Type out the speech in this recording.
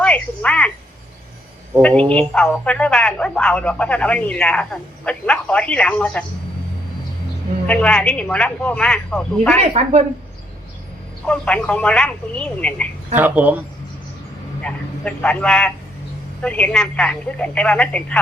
อยขึ้นมา โอ้ เพิ่นสิหยิบเอาเพิ่นเลยว่าโอ๊ยบ่เอาดอกว่าซั่นเอาไว้นี่ล่ะว่าซั่นว่าสิมาขอทีหลังว่าซั่นเพิ่นว่าเดะนี่หมอลำโทรมาเว้าสู่ฟัง นี่ก็ได้ฝันเพิ่น ความฝันของหมอลำผู้หญิงนั่นน่ะ ครับผม จ้ะเพิ่นฝันว่าเพิ่นเห็นน้ำสางคือกันแต่ว่ามันเป็น